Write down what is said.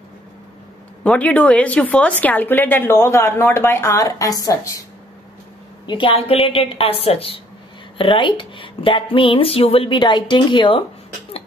What you do is you first calculate that log R naught by R as such. You calculate it as such, right? That means you will be writing here.